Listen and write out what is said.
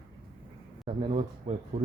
Мен ورک.